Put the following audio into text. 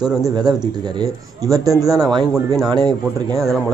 வந்து விதை விற்றுக்கிட்டு இருக்காரு. இவர்கிட்ட தான் நான் வாங்கி கொண்டு போய் நானே போட்டிருக்கேன். அதெல்லாம்.